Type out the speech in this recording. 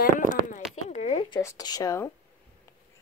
On my finger, just to show.